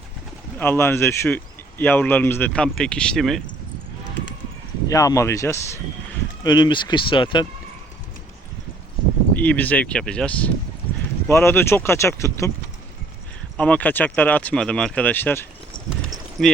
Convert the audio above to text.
Allah'ın izniyle şu yavrularımız da tam pekişti mi yağmalayacağız. Önümüz kış zaten. İyi bir zevk yapacağız. Bu arada çok kaçak tuttum. Ama kaçakları atmadım arkadaşlar. Niye?